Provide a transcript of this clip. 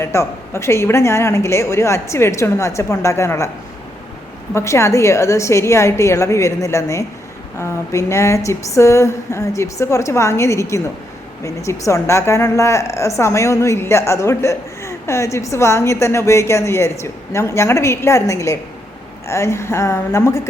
കേട്ടോ. പക്ഷേ ഇവിടെ ഞാനാണെങ്കിൽ ഒരു അച്ച് മേടിച്ചുകൊണ്ടു അച്ചപ്പം ഉണ്ടാക്കാനുള്ള, പക്ഷേ അത് ശരിയായിട്ട് ഇളവി വരുന്നില്ലെന്നേ. പിന്നെ ചിപ്സ് കുറച്ച് വാങ്ങിയതിരിക്കുന്നു. പിന്നെ ചിപ്സ് ഉണ്ടാക്കാനുള്ള സമയമൊന്നും ഇല്ല, അതുകൊണ്ട് ചിപ്സ് വാങ്ങി തന്നെ ഉപയോഗിക്കാമെന്ന് വിചാരിച്ചു. ഞങ്ങളുടെ വീട്ടിലായിരുന്നെങ്കിലേ നമുക്ക്.